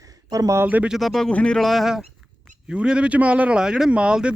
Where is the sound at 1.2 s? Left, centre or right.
Centre.